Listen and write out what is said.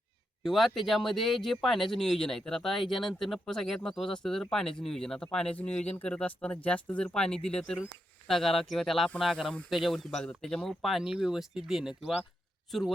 किंवा त्याच्यामध्ये जे पाण्याचं नियोजन आहे, तर आता याच्यानंतर सगळ्यात महत्त्वाचं असतं तर पाण्याचं नियोजन. आता पाण्याचं नियोजन करत असताना जास्त जर पाणी दिलं तर तगारा किंवा त्याला आपण आगारा म्हणतो त्याच्यावरती बागतात. त्याच्यामुळे पाणी व्यवस्थित देणं किंवा सुरुवात.